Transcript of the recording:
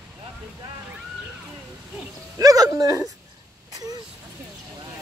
Look at Liz.